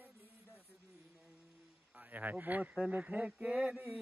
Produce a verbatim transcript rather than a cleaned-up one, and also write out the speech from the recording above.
हाय हाय। ओह् बोतल ठेके दी।